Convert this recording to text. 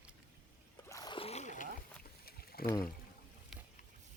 อืม